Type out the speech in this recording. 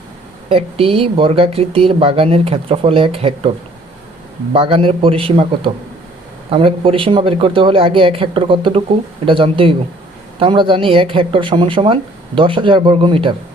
একটি বর্গাকৃতির বাগানের ক্ষেত্রফল 1 হেক্টর, বাগানের পরিসীমা কত? আমরা পরিসীমা বের করতে হলে আগে 1 হেক্টর কতটুকু এটা জানতে হইব। তা আমরা জানি 1 হেক্টর সমান সমান 10,000 বর্গমিটার।